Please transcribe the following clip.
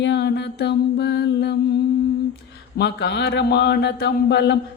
தம்பலம் மகாரமான தம்பலம்.